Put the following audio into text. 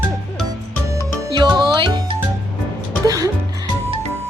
โยย.